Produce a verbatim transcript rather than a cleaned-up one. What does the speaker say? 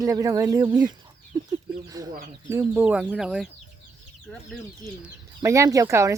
เลยพี่น้องเอ้ยลืม ลืมบวง ลืมบวงพี่น้องเอ้ย เกือบลืมกิน มายามเกี่ยวข้าวนี่